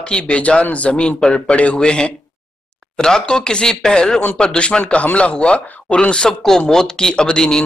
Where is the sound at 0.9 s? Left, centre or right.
Centre.